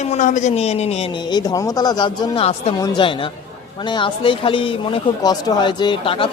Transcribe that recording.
মনে হবে যে নিয়ে নি নিয়ে নি। এই ধর্মতলা যার জন্য আসতে মন যায় না, মানে আসলেই খালি মনে খুব কষ্ট হয় যে টাকা।